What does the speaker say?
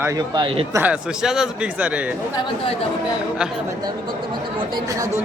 ह्यो पाय ह्याचा सुशाचाच फिक्स रे. हो, काय म्हणतो माहिती आहे, पप्प्या, हो, काय म्हणतो, मी फक्त म्हणतो मोठ्यांचे ना दोन.